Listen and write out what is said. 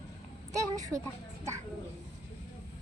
তুই এখানে শুয়ে থাক, যা।